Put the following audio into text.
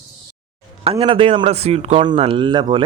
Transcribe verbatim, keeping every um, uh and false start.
അങ്ങനെ അതേ നമ്മുടെ സ്വീറ്റ് കോൺ നല്ല പോലെ.